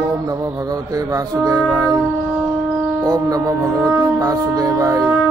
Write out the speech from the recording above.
ଓମ୍ ନମୋ ଭଗବତେ ବାସୁଦେବାୟ। ଓମ୍ ନମୋ ଭଗବତେ ବାସୁଦେବାୟ।